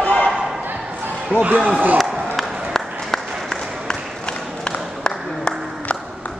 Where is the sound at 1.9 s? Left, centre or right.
Centre.